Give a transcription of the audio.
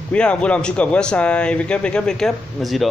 Quý hàng vui lòng truy cập website www gì đó.